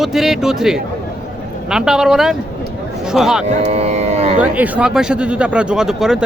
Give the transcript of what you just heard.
2323। নামটা আবার বলেন। সোহাগ। তো এই সোহাগ ভাইয়ের সাথে যদি আপনারা যোগাযোগ করেন।